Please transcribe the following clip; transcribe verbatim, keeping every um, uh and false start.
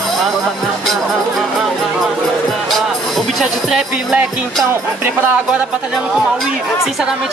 O beat é de trap, leque, então prepara agora batalhando com o Maui. Sinceramente.